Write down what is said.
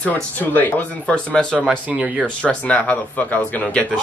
Till it's too late. I was in the first semester of my senior year stressing out how the fuck I was gonna get this